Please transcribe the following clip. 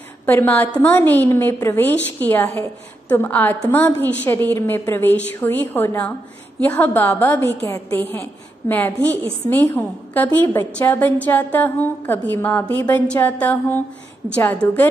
परमात्मा ने इनमें प्रवेश किया है। तुम आत्मा भी शरीर में प्रवेश हुई हो ना। यह बाबा भी कहते हैं, मैं भी इसमें हूँ। कभी बच्चा बन जाता हूँ, कभी माँ भी बन जाता हूँ। जादूगर।